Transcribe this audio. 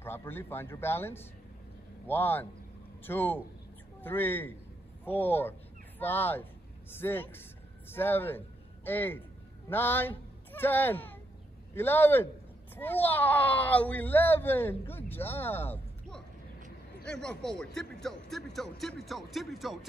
Properly find your balance. 1, 2, 3, 4, 5, 6, 7, 8, 9, 10, 11. Wow, 11. Good job. And run forward. Tippy toe, tippy toe, tippy toe, tippy toe.